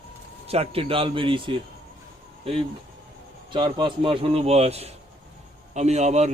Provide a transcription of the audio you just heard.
চারটে ডাল বেরিয়েছে। এই 4-5 মাস হলো বয়স। আমি আবার।